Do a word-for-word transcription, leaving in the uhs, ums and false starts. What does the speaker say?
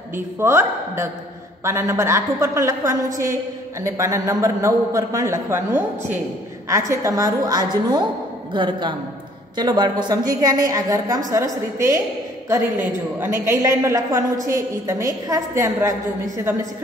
D for duck. પાના number આઠ ઉપર પણ લખવાનું છે અને પાના નંબર નવ ઉપર પણ લખવાનું છે. આ છે તમારું આજનું ઘરકામ. ચલો બાળકો, સમજી ગયા ને? આ ઘરકામ સરસ રીતે કરી લેજો અને કઈ લાઈનમાં લખવાનું છે એ તમે ખાસ ધ્યાન રાખજો. મિસે તમને.